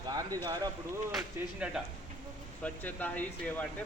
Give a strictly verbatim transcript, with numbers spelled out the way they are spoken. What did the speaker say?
గాంధీ గారు అప్పుడు చేసిండట స్వచ్ఛత హీ సేవ అంటే.